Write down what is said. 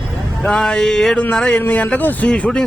7:30 8 గంటలకు షూటింగ్.